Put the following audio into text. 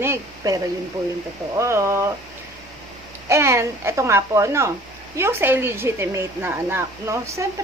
Pero yun po yung totoo. And, eto nga po, no, yung sa illegitimate na anak, no, siyempre,